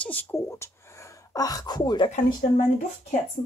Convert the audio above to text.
Richtig gut. Ach cool, da kann ich dann meine Duftkerzen